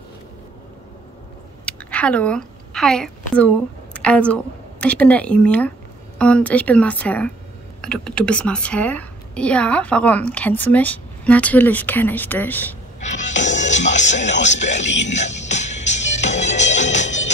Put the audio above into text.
Hallo. Hi. So, also, ich bin der Emil und ich bin Marcel. Du bist Marcel? Ja, warum? Kennst du mich? Natürlich kenne ich dich. Marcel aus Berlin.